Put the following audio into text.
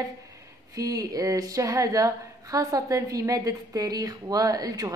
في الشهادة، خاصة في مادة التاريخ والجغرافيا.